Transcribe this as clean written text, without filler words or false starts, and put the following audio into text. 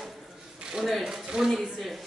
오늘 좋은 일 있을.